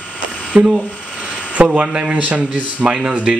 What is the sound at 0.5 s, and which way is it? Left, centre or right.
Speech, right.